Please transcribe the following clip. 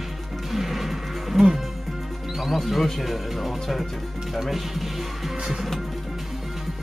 I'm Master Roshi in an alternative dimension.